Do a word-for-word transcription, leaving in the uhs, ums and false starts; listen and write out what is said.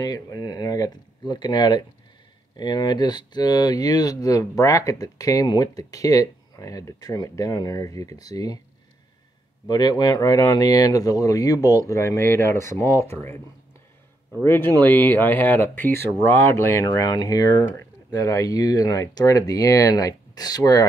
And I got to looking at it, and I just uh, used the bracket that came with the kit. I had to trim it down there, as you can see. But it went right on the end of the little U-bolt that I made out of some Allthread. Originally, I had a piece of rod laying around here that I used, and I threaded the end. I swear.